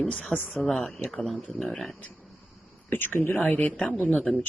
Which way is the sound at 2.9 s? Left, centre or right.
Left.